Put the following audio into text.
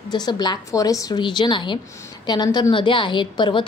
जसं black forest region आहे, त्यानंतर नद्या आहेत, पर्वत.